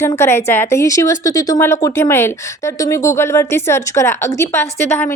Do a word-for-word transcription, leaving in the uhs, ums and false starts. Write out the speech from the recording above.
करायचं आहे. आता ही शिवस्तुती तुम्हाला कुठे मिळेल तर तुम्ही गुगलवरती सर्च करा. अगदी पाच ते दहा मिनिट.